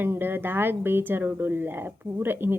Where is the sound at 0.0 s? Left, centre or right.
Right.